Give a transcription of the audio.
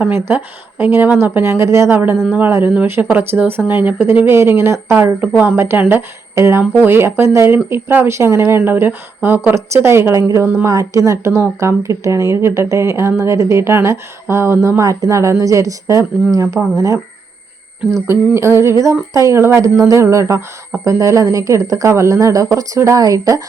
സമയത്ത് ഇങ്ങനെ വന്നപ്പോൾ ഞാൻ കരുതി അത് അവിടെ നിന്ന് വളരുമെന്ന്. പക്ഷേ കുറച്ച് ദിവസം കഴിഞ്ഞപ്പോൾ ഇതിന് വേരിങ്ങനെ താഴോട്ട് പോകാൻ പറ്റാണ്ട് എല്ലാം പോയി. അപ്പോൾ എന്തായാലും ഈ പ്രാവശ്യം അങ്ങനെ വേണ്ട, ഒരു കുറച്ച് തൈകളെങ്കിലും ഒന്ന് മാറ്റി നട്ട് നോക്കാം, കിട്ടുകയാണെങ്കിൽ കിട്ടട്ടെ എന്ന് കരുതിയിട്ടാണ് ഒന്ന് മാറ്റി നടാമെന്ന് വിചാരിച്ചത്. അപ്പോൾ അങ്ങനെ കുഞ്ഞ് ഒരുവിധം തൈകൾ വരുന്നതേ ഉള്ളൂ കേട്ടോ. അപ്പോൾ എന്തായാലും അതിനൊക്കെ എടുത്ത് കവറിൽ നടുക. കുറച്ചുകൂടെ ആയിട്ട്.